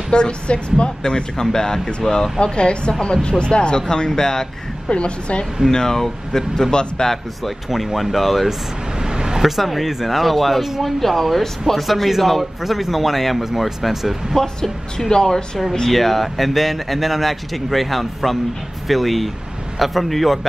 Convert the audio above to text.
36 bucks. Then we have to come back as well. Okay, so how much was that? So coming back, pretty much the same? No, the bus back was like $21. For some reason, I don't know why. $21 plus for some reason, the 1 a.m. was more expensive. Plus the $2 service fee. Yeah, and then I'm actually taking Greyhound from Philly, from New York.